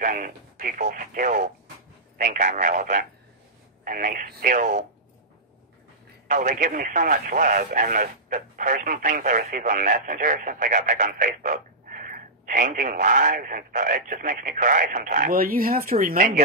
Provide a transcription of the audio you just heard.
And people still think I'm relevant, and they still, oh, they give me so much love, and the personal things I receive on Messenger since I got back on Facebook, changing lives and stuff, it just makes me cry sometimes. Well, you have to remember.